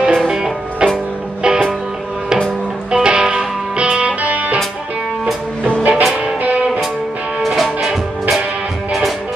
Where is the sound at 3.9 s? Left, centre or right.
Right.